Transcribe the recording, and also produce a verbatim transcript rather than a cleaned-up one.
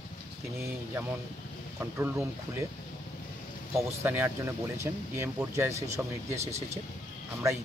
তিনি যেমন control room খুলে ব্যবস্থা নেওয়ার জন্য বলেছেন, ডিএম পর্যায়ে সেই সব নির্দেশ এসেছে। আমরা।